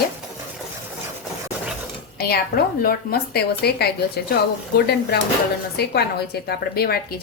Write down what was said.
અહીંયા આપણો લોટ મસ્ત એવો શેકાઈ ગયો છે. જો આવો ગોલ્ડન બ્રાઉન કલરનો શેકવાનો હોય છે, તો આપણે 2 વાટકી.